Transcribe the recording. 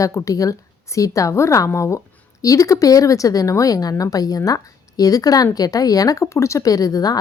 குட்டிகள் சீதாவும் ராமாவும். இதுக்கு பேர் வச்சது என்னமோ எங்கள் அண்ணன் பையன்தான். எதுக்குடான்னு கேட்டால் எனக்கு பிடிச்ச பேர் இதுதான்.